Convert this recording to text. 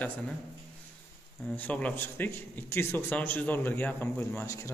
Hisoblab chiqdik. 290-300 dollarga yaqin bo'ldi mana shu.